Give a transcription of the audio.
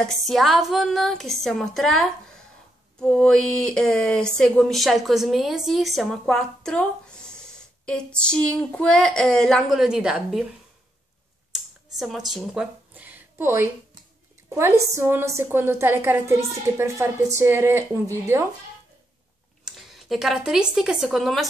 Sexy Avon, che siamo a 3, poi seguo Michelle Cosmesi, siamo a 4, e 5 l'angolo di Debbie, siamo a 5. Poi, quali sono secondo te le caratteristiche per far piacere un video? Le caratteristiche secondo me